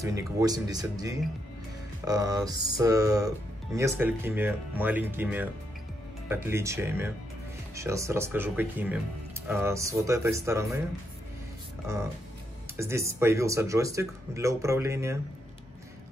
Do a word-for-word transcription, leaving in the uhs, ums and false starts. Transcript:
восемьдесят ди с несколькими маленькими отличиями. Сейчас расскажу, какими. С вот этой стороны здесь появился джойстик для управления.